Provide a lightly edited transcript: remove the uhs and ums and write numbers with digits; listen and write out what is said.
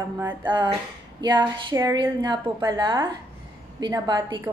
Yeah, Cheryl nga po pala. Binabati ko.